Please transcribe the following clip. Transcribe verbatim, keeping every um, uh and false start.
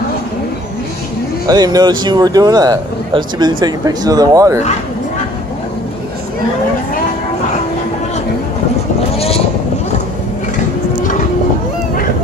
I didn't even notice you were doing that. I was too busy taking pictures of the water.